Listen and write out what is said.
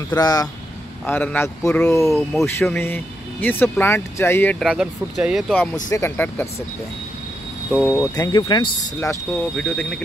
संतरा और नागपुर मौसमी, ये सब प्लांट चाहिए, ड्रैगन फ्रूट चाहिए तो आप मुझसे कांटेक्ट कर सकते हैं। तो thank you friends last को वीडियो देखने के लिए।